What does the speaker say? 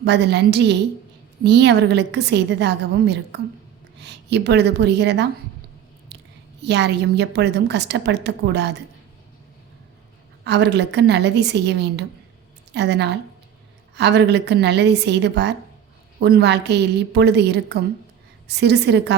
பதில் நன்றியை நீ அவர்களுக்கு செய்ததாகவும் இருக்கும். இப்பொழுது புரிகிறதா? யாரையும் எப்பொழுதும் கஷ்டப்படுத்தக்கூடாது. அவர்களுக்கு நல்லதை செய்ய வேண்டும். அதனால் அவர்களுக்கு நல்லதை செய்து பார். உன் வாழ்க்கையில் இப்பொழுது இருக்கும் சிறு சிறு.